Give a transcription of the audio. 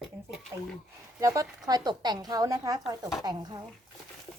เป็น10 ปี แล้วก็คอยตกแต่งเขานะคะ คอยตกแต่งเขา